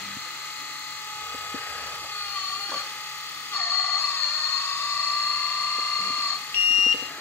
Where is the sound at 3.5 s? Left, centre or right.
Left.